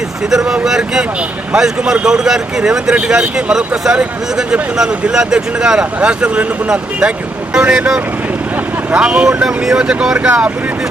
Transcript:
శ్రీధర్ బాబు గారికి, మహేష్ కుమార్ గౌడ్ గారికి, రేవంత్ రెడ్డి గారికి మరొకసారి కృతజ్ఞతలు చెప్తున్నాను. జిల్లా అధ్యక్షునిగా రాష్ట్రంలో ఎన్నుకున్నాను. Thank you. Ramagundam నియోజకవర్గ అభివృద్ధి.